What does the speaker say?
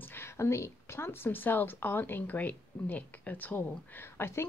And the plants themselves aren't in great nick at all. I think.